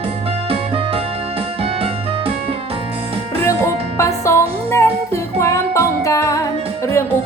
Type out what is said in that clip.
เรื่องอุปสงค์นั้นคือความต้องการ เรื่องอุ